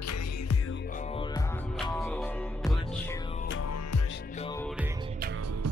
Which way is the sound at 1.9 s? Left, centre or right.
Centre.